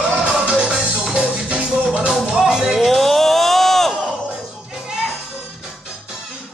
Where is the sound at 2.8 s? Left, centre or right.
Centre.